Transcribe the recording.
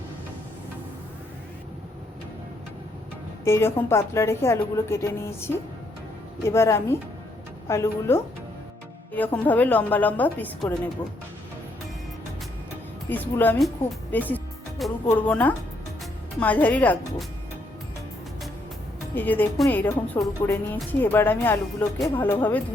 এইরকম পাতলা রেখে আলুগুলো কেটে নিয়েছি। এবার আমি আলুগুলো এরকমভাবে লম্বা লম্বা পিস করে নেব। পিসগুলো আমি খুব বেশি সরু করব না, মাঝারি রাখবো। এই যে দেখুন, এইরকম সরু করে নিয়েছি। এবার আমি আলুগুলোকে ভালোভাবে ধুয়ে